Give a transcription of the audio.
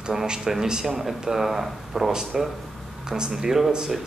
Потому что не всем это просто концентрироваться.